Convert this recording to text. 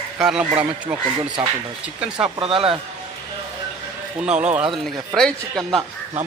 காரெலாம் போடாமல் சும்மா கொஞ்சோண்டு சாப்பிட்றது. சிக்கன் சாப்பிட்றதால ஒன்றும் அவ்வளோ வராதுன்னு நினைக்கிறேன். ஃப்ரை சிக்கன் தான்.